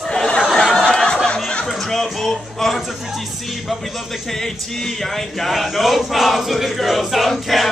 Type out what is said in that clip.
Need for trouble. Our hearts are 50C, but we love the KAT. I ain't got no problems with the girls on campus.